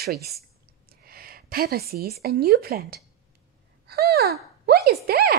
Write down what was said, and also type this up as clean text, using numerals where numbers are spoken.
Trees. Peppa sees a new plant. Huh, what is that?